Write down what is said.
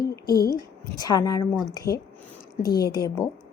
এই ছানার মধ্যে দিয়ে দেব।